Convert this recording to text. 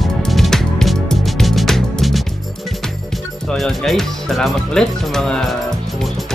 So ayun guys, salamat ulit sa mga sumusuporta.